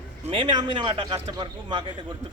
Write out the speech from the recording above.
మేమే అమ్మినమాట కస్టమర్కు, మాకైతే గుర్తు.